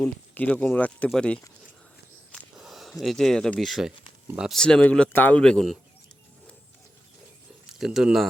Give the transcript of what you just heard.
কীরকম রাখতে পারি এটাই একটা বিষয়। ভাবছিলাম এগুলো তাল বেগুন, কিন্তু না।